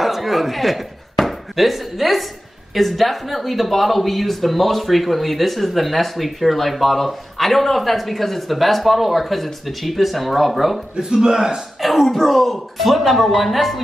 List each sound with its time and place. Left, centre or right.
0.0 s a sound: centre
2.7 s speech: centre
11.2 s a man's voice: centre
11.8 s speech: centre